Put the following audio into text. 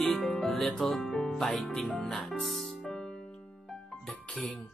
Little biting nuts. The king.